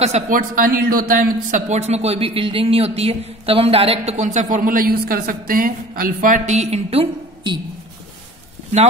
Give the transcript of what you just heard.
Supports अनयील्ड होता है, supports में कोई भी यील्डिंग नहीं होती है, तब हम डायरेक्ट कौन सा फॉर्मूला यूज कर सकते हैं, alpha T into E. Now.